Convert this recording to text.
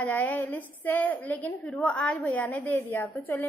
जाए लिस्ट से, लेकिन फिर वो आज भैया ने दे दिया। तो चलिए।